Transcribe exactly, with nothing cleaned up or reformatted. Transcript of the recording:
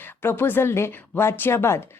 પ્રપોઝલને વાંચ્યા બાદ.